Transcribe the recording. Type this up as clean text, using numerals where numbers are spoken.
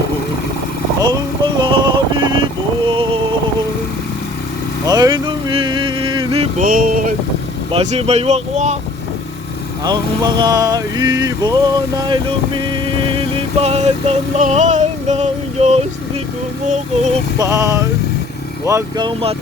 Ang mga ibon ay lumilipad. Basi may wakwak. Ang mga ibon ay lumilipad. Ang mahal ng Diyos di kumukupas. Huwag kang.